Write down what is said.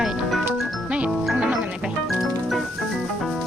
ไม่ครั้งนั้นเราแบบไหนไป